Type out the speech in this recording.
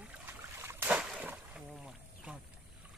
Oh my God.